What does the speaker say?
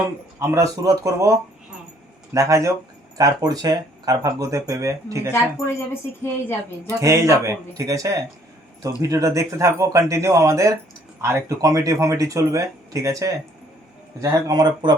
আমরা শুরুয়াত করব। দেখা যাক কার পড়ছে, কার ভাগ্যতে পেবে, ঠিক আছে? যার পড়ে যাবে সে খেয়েই যাবে, যতক্ষণ না খেয়েই যাবে, পড়বে। ঠিক আছে? তো ভিডিওটা দেখতে থাকো কন্টিনিউ আমাদের, আর একটু কমেডি ফমেডি চলবে, ঠিক আছে? যাই হোক, আমরা পুরো।